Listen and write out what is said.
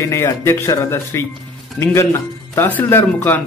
ಸೇನೆಯ ಅಧ್ಯಕ್ಷರಾದ ಶ್ರೀ ನಿಂಗಣ್ಣ ತಹಸೀಲ್ದಾರ್ ಮುಖಾಂತರ.